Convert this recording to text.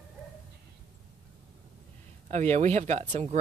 Oh yeah, we have got some